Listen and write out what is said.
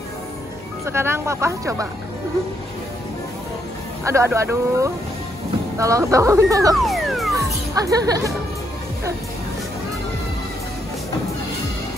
Sekarang Papa coba. Aduh, aduh, aduh. Tolong, tolong, tolong.